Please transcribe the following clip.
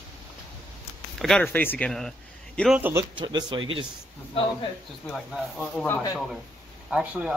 I got her face again, Anna. You don't have to look this way. You can just... Oh, okay. Just be like that, over my shoulder. Actually,